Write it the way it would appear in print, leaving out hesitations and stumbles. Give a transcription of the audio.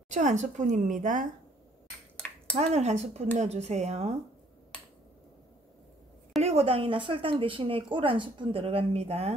식초 한 스푼입니다. 마늘 한 스푼 넣어주세요. 올리고당이나 설탕 대신에 꿀 한 스푼 들어갑니다.